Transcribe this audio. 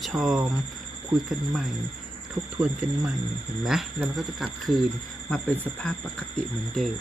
ชอม คุยกันใหม่ ทบทวนกันใหม่เห็นไหมแล้วมันก็จะกลับคืนมาเป็นสภาพปกติเหมือนเดิม